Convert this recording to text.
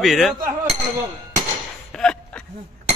كبير.